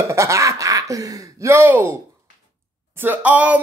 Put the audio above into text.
Yo, to all